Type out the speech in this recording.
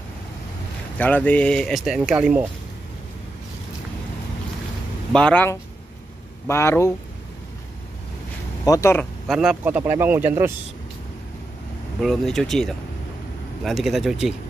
Kalau di STNK 5. Barang baru kotor karena kota Palembang hujan terus. Belum dicuci itu. Nanti kita cuci.